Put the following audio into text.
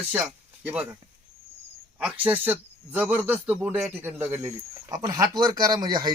हे बघा, अक्षरशः जबरदस्त बोंड या ठिकाणी लगडलेली. आपण हात वर करा म्हणजे.